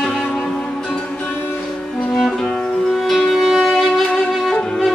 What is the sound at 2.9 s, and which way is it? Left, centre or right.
Music, centre.